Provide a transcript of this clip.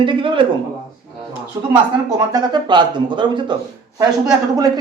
এটা কিভাবে লিখুম? শুধু মাঝখানে কমার জায়গাতে প্লাস দেবো, কথাটা বুঝছো তো? তাই শুধু এতটুকু লিখতে।